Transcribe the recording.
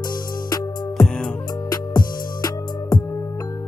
Damn.